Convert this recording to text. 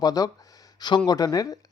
সম্পাদক সংগঠনের।